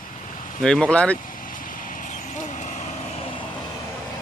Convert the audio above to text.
ងើយមកឡើងតិច។